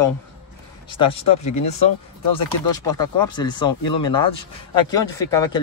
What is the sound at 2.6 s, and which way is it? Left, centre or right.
A man's voice, centre.